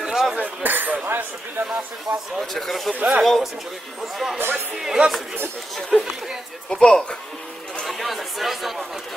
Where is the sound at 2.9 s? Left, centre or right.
Right.